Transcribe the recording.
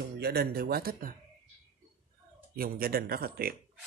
Dùng gia đình thì quá thích rồi, dùng gia đình rất là tuyệt.